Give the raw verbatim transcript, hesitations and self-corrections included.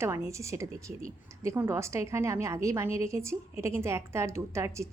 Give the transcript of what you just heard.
বানিয়েছি সেটা দেখিয়ে দিই। দেখুন, রসটা এখানে আমি আগেই বানিয়ে রেখেছি। এটা কিন্তু এক তার, দু তার।